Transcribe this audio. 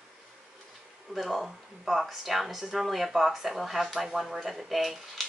Little box down. This is normally a box that will have my one word of the day.